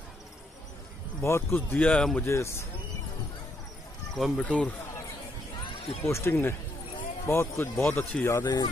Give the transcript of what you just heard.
बहुत कुछ दिया है मुझे इस कोयम्बटूर की पोस्टिंग ने, बहुत कुछ, बहुत अच्छी यादें।